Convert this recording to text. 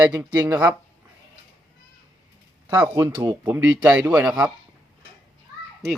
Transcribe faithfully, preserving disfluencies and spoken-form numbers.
จริง ๆ นะครับ ถ้าคุณถูกผมดีใจด้วยนะครับ นี่